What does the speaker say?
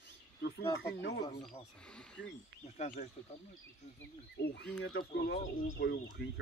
Dursun uxin ne oldu? Uxin. Möhtən zəyifdə tapmır. Uxin ya da kola, o boyu uxin.